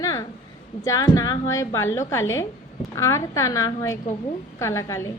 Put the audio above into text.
না, যা না হয় বাল্যকালে আর তা না হয় কভু কালাকালে।